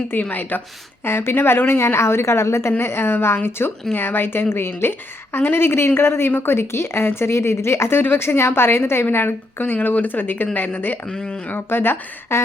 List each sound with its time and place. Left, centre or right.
0.1 s speech: left
1.0 s a woman's voice: left
11.1 s speech: centre
11.4 s a woman's voice: left